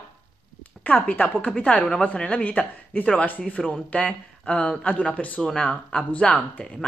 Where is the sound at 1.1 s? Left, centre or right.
Left.